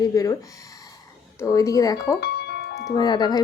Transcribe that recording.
বেরোয়। তো এদিকে দেখো তোমার দাদাভাই।